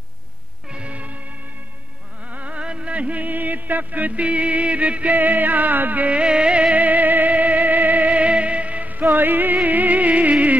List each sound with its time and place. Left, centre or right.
0.7 s music: right
2.2 s music: right
6.8 s music: right